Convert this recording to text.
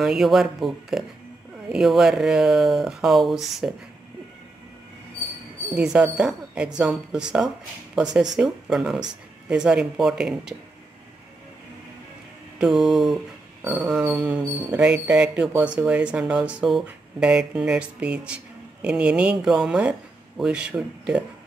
Your book, your house. These are the examples of possessive pronouns. These are important to write active passive voice and also direct speech. In any grammar, we should